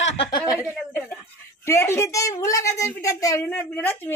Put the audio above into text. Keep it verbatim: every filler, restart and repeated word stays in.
তেল দিতেই ভুলে গেছে পিঠাতে, ওই জন্য পিঠাটা।